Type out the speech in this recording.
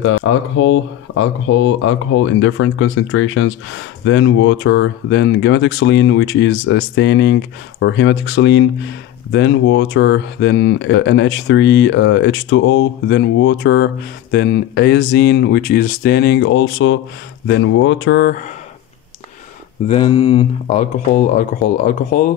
Alcohol, alcohol, alcohol in different concentrations, then water, then hematoxylin, which is a staining or hematoxylin, then water, then NH3, H2O, then water, then azine, which is staining also, then water, then alcohol, alcohol, alcohol.